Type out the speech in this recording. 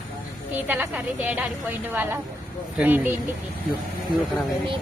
పీతల కర్రీ చేయడానికి పోయిండు వాళ్ళ ఫ్రెండ్ ఇంటికి. ఖరాబ్.